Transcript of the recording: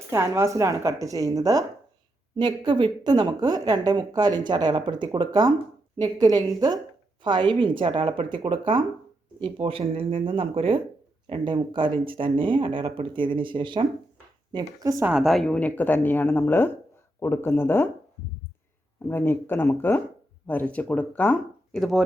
ക്യാൻവാസിലാണ് cut ചെയ്യുന്നത്. Neck width നമുക്ക് 2.75 inch അടയാളപ്പെടുത്തി കൊടുക്കാം. Neck length 5 inch അടയാളപ്പെടുത്തി കൊടുക്കാം. ഈ പോർഷനിൽ നിന്ന് നമുക്കൊരു 2.75 ഇഞ്ച് തന്നെ അടയാളപ്പെടുത്തിയതിന് ശേഷം നെക്ക് സാധാ യു നെക്ക് തന്നെയാണ് നമ്മൾ കൊടുക്കുന്നത്. നമ്മുടെ നെക്ക് നമുക്ക് വരച്ച് കൊടുക്കാം. ഇതുപോലെ.